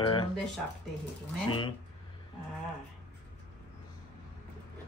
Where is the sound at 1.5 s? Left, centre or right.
Centre.